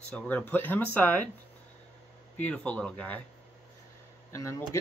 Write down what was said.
So we're going to put him aside. Beautiful little guy. And then we'll get